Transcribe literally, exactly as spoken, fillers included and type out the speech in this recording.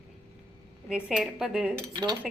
இதை சேர்ப்பது தோசை.